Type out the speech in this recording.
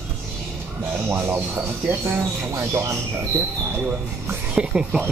Để ngoài lòng sợ nó chết á, không ai cho ăn, sợ chết thả vô đây.